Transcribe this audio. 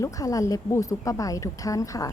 ลูกค้าร้านเล็บบูซุปเปอร์ไบทุกท่านค่ะ